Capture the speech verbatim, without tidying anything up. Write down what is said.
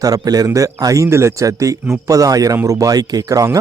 தரப்பிலிருந்து ஐந்து லட்சத்தி முப்பதாயிரம் ரூபாய் கேட்குறாங்க.